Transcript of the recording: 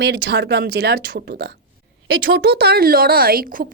ঝাড়গ্রাম জেলার ছোটুদা। এই ছোটু তার লড়াই খুব।